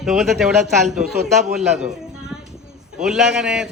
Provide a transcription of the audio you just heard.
तो बोलतो तेवढा चालतो, स्वतः बोलला तो. बोलला का नाही?